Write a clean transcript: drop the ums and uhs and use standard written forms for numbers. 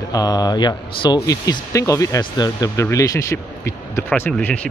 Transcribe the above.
Yeah, so it is, think of it as the relationship, the pricing relationship.